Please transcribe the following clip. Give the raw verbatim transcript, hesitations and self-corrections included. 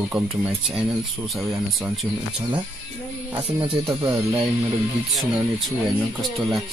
Welcome to my channel. So सबैजना सन्चै हुनुहुन्छ होला। आज म चाहिँ तपाईँहरूलाई मेरो गीत सुनाउने छु होइन, कस्तो लाग्छ।